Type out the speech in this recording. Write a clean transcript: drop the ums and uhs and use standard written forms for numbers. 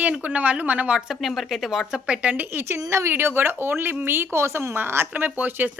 అనుకున్న వాళ్ళు మన వాట్సాప్ నెంబర్కి అయితే వాట్సాప్ పెట్టండి. ఈ చిన్న వీడియో కూడా ఓన్లీ మీకోసం మాత్రమే పోస్ట్ చేస్తాను.